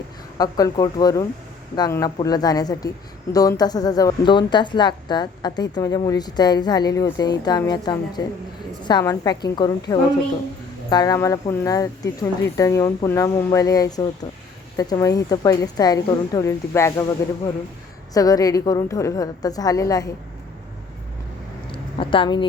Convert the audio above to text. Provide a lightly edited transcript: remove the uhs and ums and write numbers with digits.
अक्कलकोटवरून गाणगापूरला जाण्यासाठी 2 तासाचा जवळ 2 तास लागतात. आता इथं माझ्या मुलीची तयारी झालेली होती आणि इथं आम्ही आता आमचे सामान पॅकिंग करून ठेवत होतो, कारण आम्हाला पुन्हा तिथून रिटर्न येऊन पुन्हा मुंबईला यायचं होतं. त्याच्यामुळे इथं पहिलेच तयारी करून ठेवलेली होती, बॅगा वगैरे भरून सगळं रेडी करून ठेवलेलं होतं. आता झालेलं आहे. आता आम्ही.